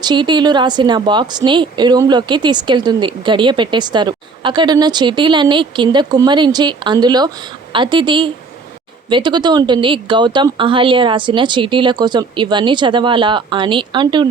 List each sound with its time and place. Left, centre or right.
0.0 s a woman's voice: centre